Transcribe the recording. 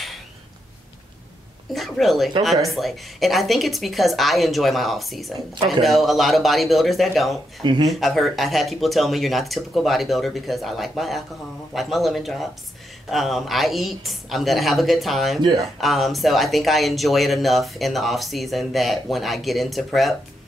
Not really, honestly. And I think it's because I enjoy my off season. I know a lot of bodybuilders that don't. I've had people tell me you're not the typical bodybuilder because I like my alcohol, like my lemon drops. I eat. I'm going to have a good time. Yeah. So I think I enjoy it enough in the off season that when I get into prep,